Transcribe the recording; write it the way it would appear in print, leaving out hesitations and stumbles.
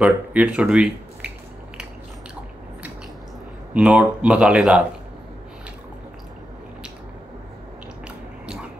But it should be not masaledar.